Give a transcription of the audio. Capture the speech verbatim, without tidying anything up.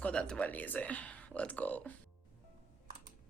Складати валізи. Let's go.